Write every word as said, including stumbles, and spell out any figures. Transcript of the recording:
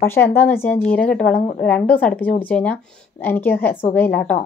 പക്ഷേ എന്താണെന്ന് വെച്ച് കഴിഞ്ഞാൽ ജീരകം ഇട്ട് വെള്ളം രണ്ട് ദിവസം അടുപ്പിച്ച് കുടിച്ച് കഴിഞ്ഞാൽ എനിക്ക് സുഖമില്ല കേട്ടോ.